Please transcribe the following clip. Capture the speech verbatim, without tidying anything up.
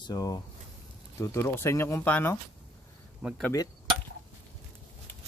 So, tuturo ko sa inyo kung paano magkabit.